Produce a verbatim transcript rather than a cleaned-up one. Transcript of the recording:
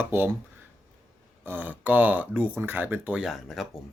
ครับผม เอ่อก็ดูคนขายเป็นตัวอย่างนะครับผม